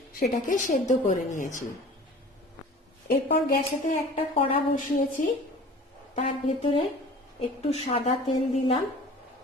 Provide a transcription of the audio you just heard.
সেটাকে সেদ্ধ করে নিয়েছি। এরপর গ্যাসেতে একটা কড়া বসিয়েছি, তার ভেতরে একটু সাদা তেল দিলাম।